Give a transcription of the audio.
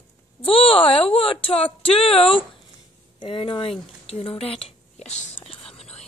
Boy, I want to talk too. You're annoying. Do you know that? Yes, I know I'm annoying.